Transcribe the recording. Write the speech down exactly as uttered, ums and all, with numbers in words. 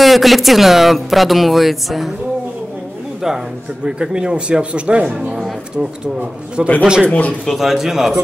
Коллективно продумываете? Ну, ну да, как бы как минимум все обсуждаем, а кто, кто, кто-то больше... Может кто-то один, а